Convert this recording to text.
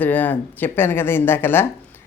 చెప్పాను కదా ఇందాకలా.